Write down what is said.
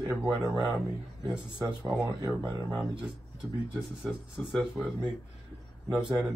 Everybody around me being successful. I want everybody around me just to be just as successful as me. You know what I'm saying?